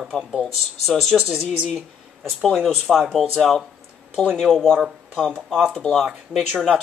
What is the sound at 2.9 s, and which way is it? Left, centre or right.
A man's voice, centre.